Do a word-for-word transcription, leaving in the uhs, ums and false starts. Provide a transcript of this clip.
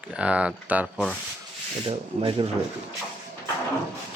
আর তারপর এটা মাইক্রোওয়েভ।